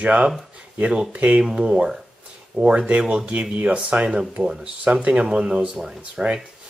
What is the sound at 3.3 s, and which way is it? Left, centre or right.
Speech, right.